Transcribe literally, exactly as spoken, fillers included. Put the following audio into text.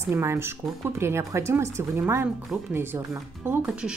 Снимаем шкурку, при необходимости вынимаем крупные зерна. Лук очищаем.